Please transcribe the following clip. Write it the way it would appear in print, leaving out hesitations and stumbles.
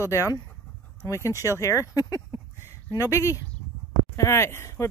Down, and we can chill here. No biggie. All right, we're